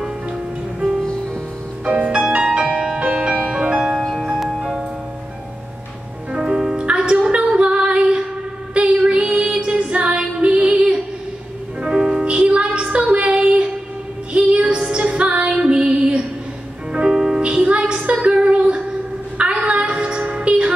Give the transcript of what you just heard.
I don't know why they redesigned me. He likes the way he used to find me. He likes the girl I left behind.